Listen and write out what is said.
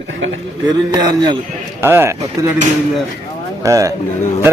തെരുവില്ലാറിഞ്ഞാല്. അതെ. 10 അടി തെരുവില്ല.